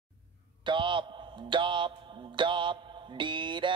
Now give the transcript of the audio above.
Dop, dop, dop, dee.